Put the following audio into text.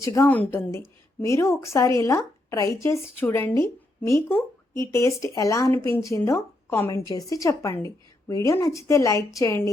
గా ఉంటుంది. మీరు ఒకసారి ఇలా ట్రై చేసి చూడండి. మీకు ఈ టేస్ట్ ఎలా అనిపించిందో కామెంట్ చేసి చెప్పండి. వీడియో నచ్చితే లైక్ చేయండి.